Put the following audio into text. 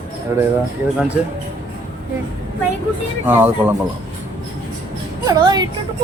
എവിടെ? ഏതാ? ഏത് കാണിച്ചേ? ആ, അത് കൊള്ളാം കൊള്ളാം. ഇട്ടിട്ട്.